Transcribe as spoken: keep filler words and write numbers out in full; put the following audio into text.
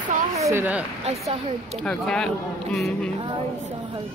Sit up. I saw her. Her cat? Mm-hmm. I saw her.